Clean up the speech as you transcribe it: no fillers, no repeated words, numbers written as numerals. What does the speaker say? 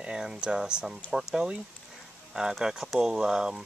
And some pork belly. I've got a couple